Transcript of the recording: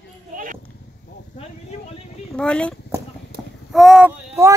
Bowling. ओ बहुत।